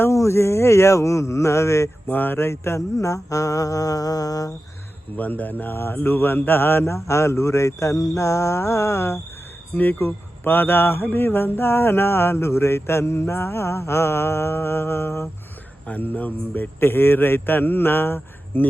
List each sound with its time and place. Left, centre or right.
0.1 s speech: left
2.0 s music: left
5.1 s a man's voice: left
6.9 s music: left
9.7 s speech: left
15.9 s a man's voice: left